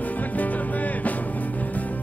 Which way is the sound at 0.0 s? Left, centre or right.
Left.